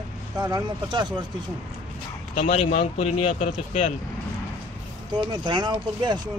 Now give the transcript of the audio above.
ત્યાં રણમાં 50 વર્ષથી છું. તમારી માંગ પૂરી નહીં કરો તો કયા? તો અમે ધરણા ઉપર બેસું.